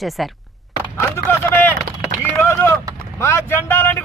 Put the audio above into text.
చేశారు. అందుకోసమే ఈ రోజు మా జెండాలని.